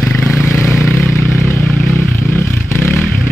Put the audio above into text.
(no speech)